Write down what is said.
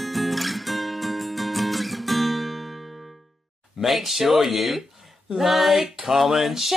Make sure you like, comment,